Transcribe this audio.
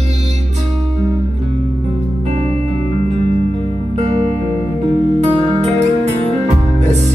(no speech)